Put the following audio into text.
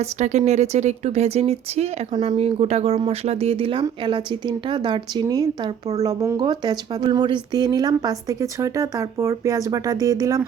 পেঁয়াজটাকে নেড়ে চেড়ে একটু ভেজে নিচ্ছি। এখন আমি গোটা গরম মশলা দিয়ে দিলাম, এলাচি 3টা, দারচিনি, তারপর লবঙ্গ, তেজপাতা, গোলমরিচ দিয়ে নিলাম 5 থেকে 6টা। তারপর পেঁয়াজ বাটা দিয়ে দিলাম।